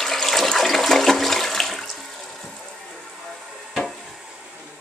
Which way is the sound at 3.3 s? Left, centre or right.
Centre.